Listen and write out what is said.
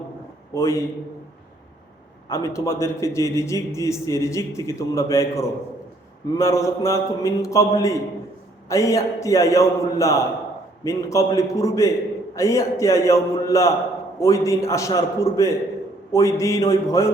ওই আমি তোমাদেরকে যে রিজিক দিয়েছি, এই রিজিক থেকে তোমরা ব্যয় করো। মিম্মা রাযাকনাকুম মিন ক্বাবলি আইয়াতিয়া ইয়াউমুল্লাহ, মিন ক্বাবলি পূর্বে, আইয়াতিয়া ইয়াউমুল্লাহ ওই দিন আসার পূর্বে, ওই দিন ওই ভয়ঙ্কর।